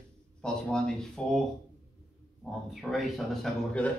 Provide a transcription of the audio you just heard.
plus 1 is 4 on 3. So let's have a look at it.